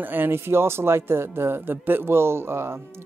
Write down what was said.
And if you also like the Biltwell